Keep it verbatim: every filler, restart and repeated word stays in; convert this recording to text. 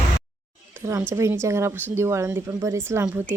तर आमच्या बहिणीच्या घरापासून देव आळंदी पण बरेच लांब होते.